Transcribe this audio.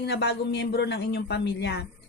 Na bagong miyembro ng inyong pamilya.